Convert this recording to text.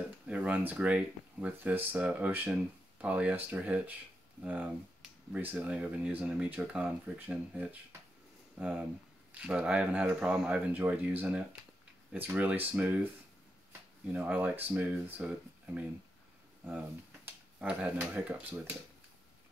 It runs great with this Ocean polyester hitch. Recently I've been using a Michoacan friction hitch, but I haven't had a problem. I've enjoyed using it. It's really smooth. You know, I like smooth, so I mean, I've had no hiccups with it.